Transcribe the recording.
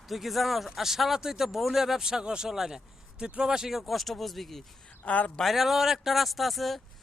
তুই কি জানো? আর শালা তুই তো বউলিয়া ব্যবসা কর না, তুই প্রবাসীকে কষ্ট বুঝবি কি? আর ভাইরাল হওয়ার একটা রাস্তা আছে।